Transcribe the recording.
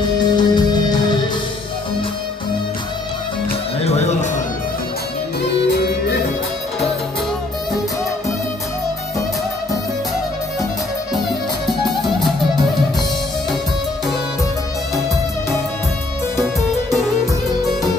أيوه أيوه.